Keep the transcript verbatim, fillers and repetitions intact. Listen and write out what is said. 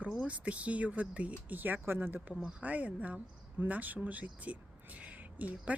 Про стихію води і як вона допомагає нам в нашому житті. І в